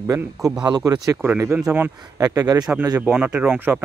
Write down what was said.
খুব ভালো করে চেক করে নেবেন। যেমন একটা গাড়ির সামনে যে বনাটের অংশ আপনার।